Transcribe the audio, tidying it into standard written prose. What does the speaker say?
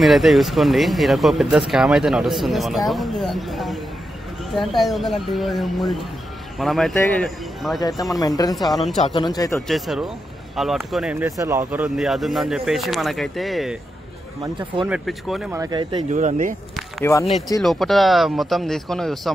మీరైతే చూసుకోండి, ఇది ఒక పెద్ద స్కామ్ అయితే నడుస్తుంది మనకు. మనకైతే మనం ఎంట్రన్స్ ఆ నుంచి అక్కడ నుంచి అయితే వచ్చేసారు. వాళ్ళు పట్టుకొని ఏం చేస్తారు, లాకర్ ఉంది అది ఉంది అని చెప్పేసి మనకైతే మంచిగా ఫోన్ పెట్టించుకొని మనకైతే చూడండి ఇవన్నీ ఇచ్చి లోపల మొత్తం తీసుకొని వస్తాం.